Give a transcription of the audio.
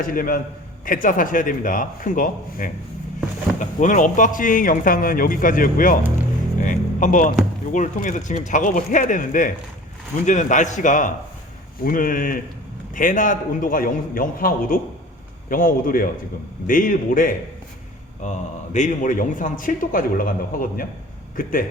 하시려면 대짜 사셔야 됩니다. 큰 거. 네. 자, 오늘 언박싱 영상은 여기까지였고요. 네, 한번 요걸 통해서 지금 작업을 해야 되는데 문제는 날씨가 오늘 대낮 온도가 영하 5도? 영하 5도래요. 지금 내일 모레 영상 7도까지 올라간다고 하거든요. 그때.